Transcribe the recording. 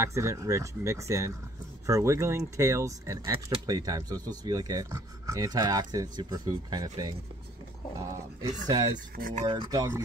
Antioxidant rich mix in for wiggling tails and extra playtime. So it's supposed to be like an antioxidant superfood kind of thing. It says for doggy.